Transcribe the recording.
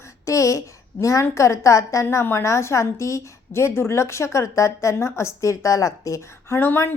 ते ध्यान करतात त्यांना मनाशांती, जे दुर्लक्ष करतात त्यांना अस्थिरता लागते. हनुमान.